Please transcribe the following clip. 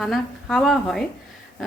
খানা খাওয়া হয়।